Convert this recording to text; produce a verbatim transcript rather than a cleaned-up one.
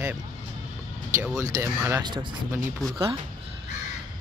क्या बोलते हैं, महाराष्ट्र वर्सेस मणिपुर का।